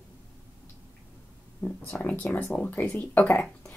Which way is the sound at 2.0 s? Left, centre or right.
Centre.